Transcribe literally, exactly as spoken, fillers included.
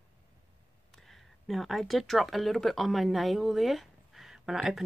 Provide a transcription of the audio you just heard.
Now I did drop a little bit on my nail there when I opened.